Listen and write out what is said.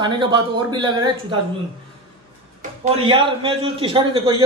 खाने के बाद और भी लग रहा है चूता चूतन। और यार मैं जो टी शर्ट देखो ये।